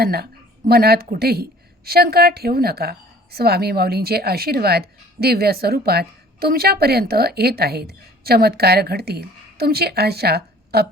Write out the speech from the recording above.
मनात कुठेही शंका ठेवू नका. स्वामी माऊलींचे आशीर्वाद दिव्य स्वरूपात तुमच्यापर्यंत येत आहेत. चमत्कार घडतील. तुमची आशा.